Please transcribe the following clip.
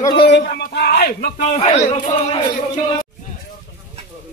Tipra Motha ayuk lokthung.